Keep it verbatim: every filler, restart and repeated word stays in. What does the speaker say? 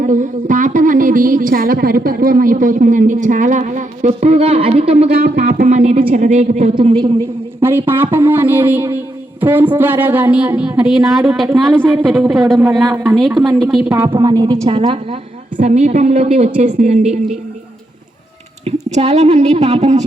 పాపం అనేది చాలా పరిపక్వం అయిపోతుందండి. చాలా ఎక్కువగా అధికముగా పాపం అనేది చెలరేగిపోతుంది. మరి పాపము అనేది ఫోన్స్ ద్వారా కానీ, మరి ఈనాడు టెక్నాలజీ పెరిగిపోవడం వల్ల అనేక మందికి పాపం అనేది చాలా సమీపంలోకి వచ్చేసిందండి. చాలా మంది పాపం.